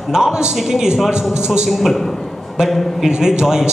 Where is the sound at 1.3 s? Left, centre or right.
Centre.